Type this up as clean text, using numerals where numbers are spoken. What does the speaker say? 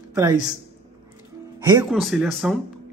Traz reconciliação.